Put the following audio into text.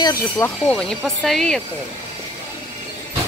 Energy плохого не посоветую.